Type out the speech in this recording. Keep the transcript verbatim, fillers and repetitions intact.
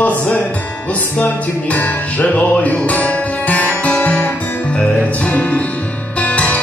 Мадемуазель, ну станьте мне женою. Эти.